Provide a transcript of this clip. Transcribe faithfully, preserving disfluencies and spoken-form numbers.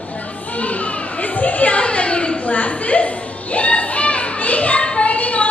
Let's see. Is he the elf that needed glasses? Yes! He kept breaking all.